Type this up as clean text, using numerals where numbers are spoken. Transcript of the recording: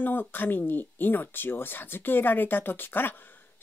の神に命を授けられた時から。